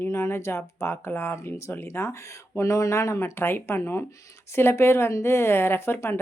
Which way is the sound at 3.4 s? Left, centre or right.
Left.